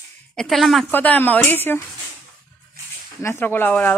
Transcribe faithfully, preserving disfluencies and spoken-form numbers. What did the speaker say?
Esta es la mascota de Mauricio, nuestro colaborador.